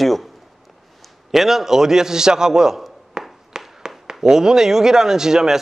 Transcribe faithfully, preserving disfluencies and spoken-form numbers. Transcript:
육. 얘는 어디에서 시작하고요? 오분의 육이라는 지점에서.